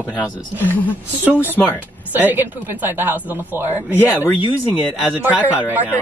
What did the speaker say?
Open houses. So smart. So she can poop inside the houses on the floor. Yeah, we're using it as a tripod right now.